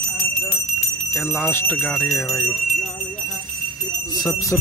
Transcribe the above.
ये लास्ट गाड़ी है भाई, सबसे।